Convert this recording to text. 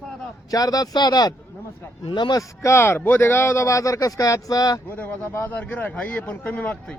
चार दात, सहा दात. नमस्कार. नमस्कार. बोधेगावचा बाजार कस काय आजचा? गोदेगावचा बाजार गिरायक हाय, पण कमी मागतोय.